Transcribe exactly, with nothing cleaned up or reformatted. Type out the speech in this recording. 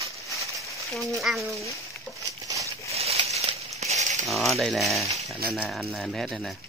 Ăn ăn. Đó, đây nè, anh nè, ăn nè, hết đây nè.